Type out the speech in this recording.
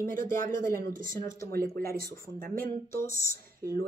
Primero te hablo de la nutrición ortomolecular y sus fundamentos,